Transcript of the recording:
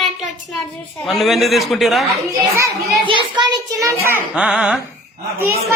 అట్లా వచ్చినాడు చూడు సార్. మరి నువ్వెందుకు తీసుకుంటీరా? సార్, తీసుకొని ఇచ్చినాం సార్. ఆ, ఆ, ఆ. తీసుకొని.